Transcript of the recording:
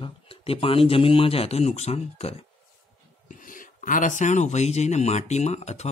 તે પાણી જમીનમાં જાય તો એ નુકસાન કરે. આ રસાયણો વહી જઈને માટીમાં અથવા